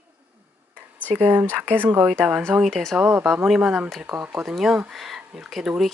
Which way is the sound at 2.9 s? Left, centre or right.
Right.